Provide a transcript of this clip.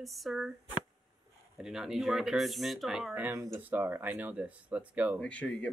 Sir. I do not need your encouragement. I am the star. I know this. Let's go. Make sure you get